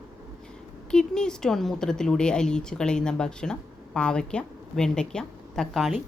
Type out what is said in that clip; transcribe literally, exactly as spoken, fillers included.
Kidney stone മൂത്രത്തിലൂടെ അലിയിച്ചു കളയുന്ന ഭക്ഷണം? പാവയ്ക്ക, വെണ്ടയ്ക്ക, തക്കാളി.